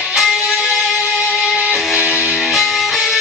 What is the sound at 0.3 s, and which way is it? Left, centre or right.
Music, right.